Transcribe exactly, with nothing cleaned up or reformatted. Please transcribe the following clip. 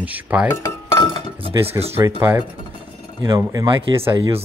Inch pipe. It's basically a straight pipe. You know, in my case, I use